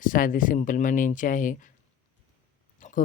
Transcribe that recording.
साधे सिंपल मण्यांची आहे. खूप.